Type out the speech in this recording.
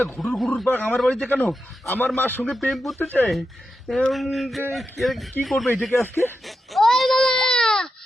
ঘুটুর ঘুটুর পাক আমার বাড়িতে কেন? আমার মার সঙ্গে প্রেম করতে চায়। কি করবে এটাকে আজকে? ওই বাবা।